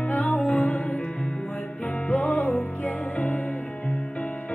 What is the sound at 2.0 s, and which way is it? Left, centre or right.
Music, left.